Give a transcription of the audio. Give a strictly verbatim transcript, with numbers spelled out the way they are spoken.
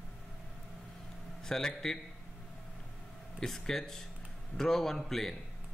Select it, sketch, draw one plane.